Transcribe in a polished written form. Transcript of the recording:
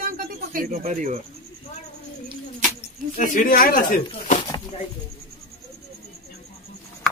ସିଏ କଣ ପାରିବ? ଏ ସିଢି ଆଇଲା ସେ।